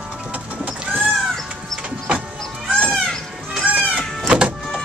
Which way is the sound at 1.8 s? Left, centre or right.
Centre.